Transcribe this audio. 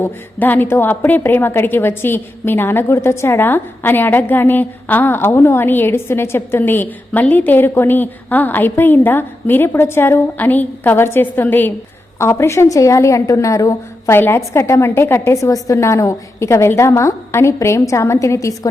దానితో అప్పుడే ప్రేమ అక్కడికి వచ్చి మీ నాన్న గుర్తొచ్చాడా అని అడగగానే ఆ అవును అని ఏడుస్తూనే చెప్తుంది. మళ్ళీ తేరుకొని ఆ అయిపోయిందా, మీరెప్పుడొచ్చారు అని కవర్ చేస్తుంది. ఆపరేషన్ చేయాలి అంటున్నారు, 5 lakhs కట్టమంటే కట్టేసి వస్తున్నాను, ఇక వెళ్దామా అని ప్రేమ్ చామంతిని తీసుకుని.